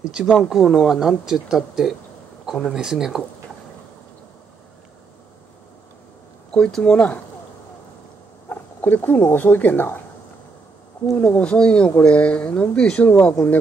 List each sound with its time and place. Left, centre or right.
0.1 s speech: centre
6.5 s speech: centre
8.5 s speech: left
11.1 s speech: centre